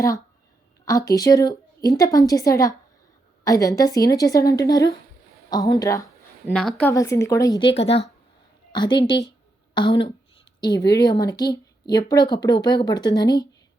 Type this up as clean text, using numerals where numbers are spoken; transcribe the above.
ఆ కిషోరు ఇంత పనిచేశాడా? అదంతా సీను చేశాడంటున్నారు. అవునరా, నాకు కావాల్సింది కూడా ఇదే కదా. అదేంటి? అవును, ఈ వీడియో మనకి ఎప్పుడోకప్పుడు ఉపయోగపడుతుందని.